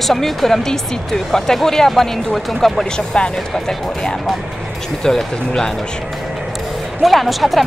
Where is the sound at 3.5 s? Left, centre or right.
Centre.